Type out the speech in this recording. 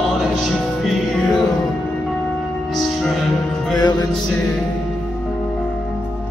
All that you feel is tranquility.